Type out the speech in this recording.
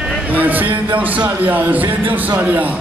Defiende Australia, defiende Australia.